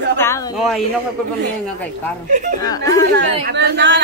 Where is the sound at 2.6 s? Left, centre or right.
Centre.